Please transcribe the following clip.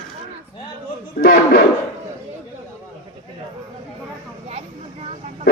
Dot ball.